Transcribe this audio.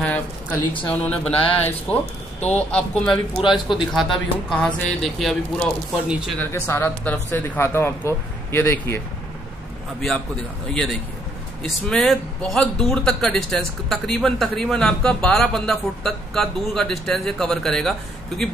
Colleagues हैं उन्होंने बनाया है इसको। तो आपको मैं अभी पूरा इसको दिखाता भी हूँ कहाँ से। देखिए अभी पूरा ऊपर नीचे करके सारा तरफ से दिखाता हूँ आपको। ये देखिए अभी आपको दिखाता हूँ, ये देखिए इसमें बहुत दूर तक का डिस्टेंस, तकरीबन आपका 12-15 फुट तक का दूर का डिस्टेंस ये कवर करेगा, क्योंकि।